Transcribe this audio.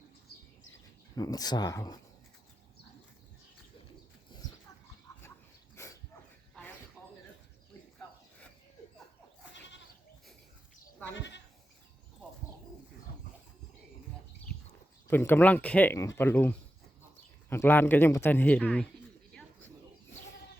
น้องสาว เพิ่นกำลังแข่งปะลุง หากหลานก็ยังบ่ทันเห็น